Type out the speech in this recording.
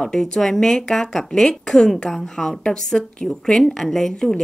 တေၸွႆႈမႄးၵႃးၵၢပ်ႇလဵၵ်း ၶိူင်ႈၵၢင်ႁၢဝ်တပ်ႉသိုၵ်းယူႇၶရဵၼ်း ဢၼ်လႆႈလူႉ